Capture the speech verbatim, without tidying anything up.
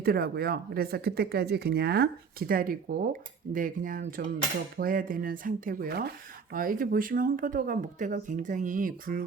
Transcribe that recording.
더라고요. 그래서 그때까지 그냥 기다리고, 네, 그냥 좀 더 보아야 되는 상태고요. 어, 이렇게 보시면 홍포도가 목대가 굉장히 굵.